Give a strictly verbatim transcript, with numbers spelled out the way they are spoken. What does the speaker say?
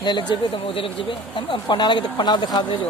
ले लग जेबे तो उधर लग जेबे। हम हम पंडाल के पंडाल दिखा दे जो।